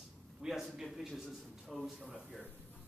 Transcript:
We have some good pictures of some toes coming up here.